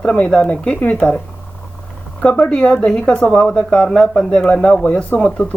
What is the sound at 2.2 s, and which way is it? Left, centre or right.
Speech, left.